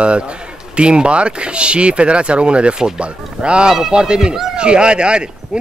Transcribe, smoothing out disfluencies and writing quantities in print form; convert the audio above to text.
Tymbark și Federația Română de Fotbal. Bravo, foarte bine! Și haide, haide!